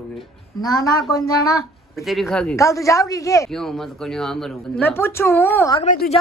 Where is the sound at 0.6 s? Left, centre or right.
Centre.